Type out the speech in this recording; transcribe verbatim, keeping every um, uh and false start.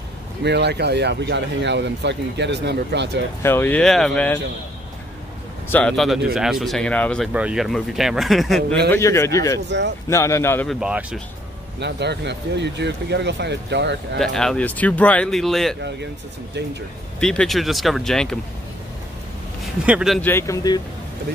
We were like, oh yeah, we gotta hang out with him. Fucking get his number pronto. Hell yeah, man. Chilling. Sorry, I thought that dude's ass was hanging out. I was like, bro, you gotta move your camera. Oh, really? But you're good, you're good. No, no, no, they were boxers. Not dark enough. Feel you, Juke. We gotta go find a dark alley. The alley is too brightly lit. Gotta get into some danger. B picture discovered Jankum. You ever done Jankum, dude?